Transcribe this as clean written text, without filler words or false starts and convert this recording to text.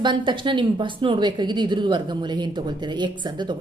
ಬಂದ ತಕ್ಷಣ ನಿಮ್ಮ ಫಸ್ಟ್ ನೋಡಬೇಕಾಗಿದ್ದು ಇದ್ರದ್ದು ವರ್ಗಮೂಲ ಏನು ತಗೊಳ್ತೀರಾ? ಎಕ್ಸ್ ಅಂತ ತಗೊಳ್ತೀರಾ.